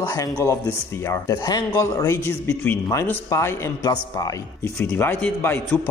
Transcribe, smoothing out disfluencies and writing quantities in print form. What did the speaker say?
Angle of the sphere. That angle ranges between minus pi and plus pi. If we divide it by 2 pi,